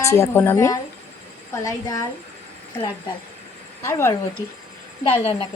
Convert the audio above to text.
এখন আমি। কলাই ডাল, ছোলার ডাল আর বরবটি ডাল রান্না।